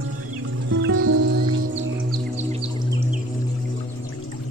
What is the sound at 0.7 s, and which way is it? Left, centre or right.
Music, right.